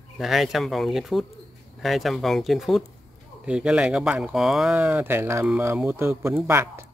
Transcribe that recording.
Là 200 vòng trên phút, 200 vòng trên phút. Thì cái này các bạn có thể làm motor quấn bạt.